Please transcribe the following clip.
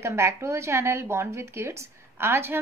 Welcome back to our channel Bond with Kids. आज हम